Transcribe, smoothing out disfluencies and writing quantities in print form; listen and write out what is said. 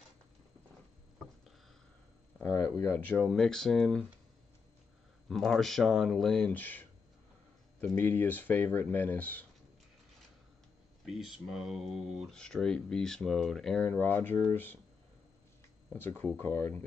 All right, we got Joe Mixon, Marshawn Lynch, the media's favorite menace. Beast mode. Straight beast mode. Aaron Rodgers. That's a cool card.